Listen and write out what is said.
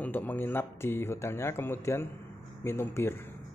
Untuk menginap di hotelnya, kemudian minum bir.